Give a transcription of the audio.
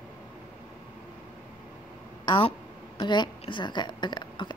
Oh, okay. Okay.